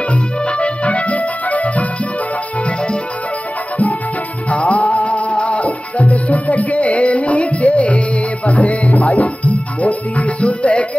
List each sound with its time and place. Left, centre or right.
0.5 s music: left
4.5 s music: left